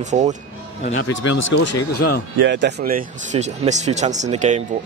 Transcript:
Forward. And happy to be on the score sheet as well. Yeah, definitely. Missed a few chances in the game, but